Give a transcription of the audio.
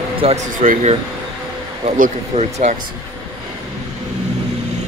Taxi's right here. Not looking for a taxi.